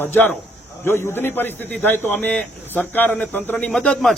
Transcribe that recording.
હજારો. જો યુદ્ધની પરિસ્થિતિ થાય તો અમે સરકાર અને તંત્રની મદદમાં.